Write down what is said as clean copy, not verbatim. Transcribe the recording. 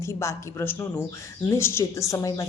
બાકી પ્રશ્નોનું નિશ્ચિત સમય.